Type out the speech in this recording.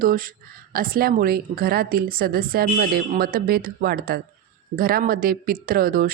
दोष असल्यामुळे घरातील सदस्यांमध्ये मतभेद वाढतात. घरामध्ये पितृदोष.